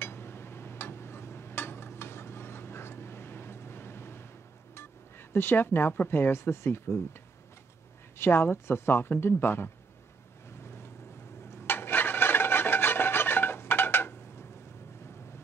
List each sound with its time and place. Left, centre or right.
0.0 s a sound: left
5.3 s a woman's voice: left
8.2 s a woman's voice: left
10.6 s boat: left
11.5 s filing: left